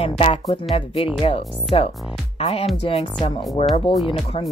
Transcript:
And back with another video. So I am doing some wearable unicorn.